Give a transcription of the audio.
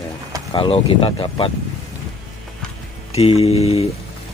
Ya, kalau kita dapat di.